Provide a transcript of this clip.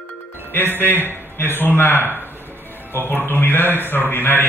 Este es una oportunidad extraordinaria.